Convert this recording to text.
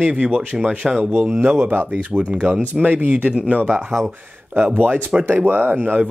Many of you watching my channel will know about these wooden guns. Maybe you didn't know about how widespread they were and over